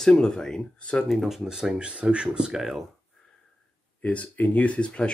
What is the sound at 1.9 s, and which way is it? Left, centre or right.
Speech, right.